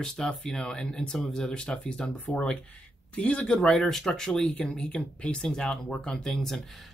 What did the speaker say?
Stuff, you know, and some of his other stuff he's done before. Like, he's a good writer structurally. He can pace things out and work on things. And